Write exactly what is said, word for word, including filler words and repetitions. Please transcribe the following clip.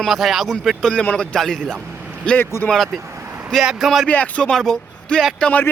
মাথায় আগুন পেট্রোল দিয়ে মনে কর জ্বালিয়ে দিলাম। লে গুদ মারাতে, তুই এক ঘা মারবি একশো মারবো, তুই একটা মারবি।